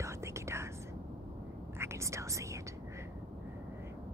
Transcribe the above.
Don't think he does. I can still see it.